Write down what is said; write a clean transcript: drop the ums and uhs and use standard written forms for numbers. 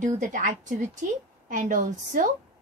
Do that activity and also